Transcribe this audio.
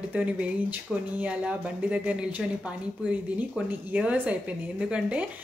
వేయించుకొని అలా బండి దగ్గర నిల్చొని పానీపూరి తిని కొన్ని ఇయర్స్ అయిపోయింది. ఎందుకంటే